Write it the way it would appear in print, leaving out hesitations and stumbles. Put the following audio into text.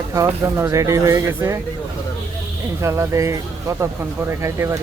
খাওয়ার জন্য রেডি হয়ে গেছে। ইনশাল্লাহ দেখি কতক্ষণ পরে খাইতে পারি।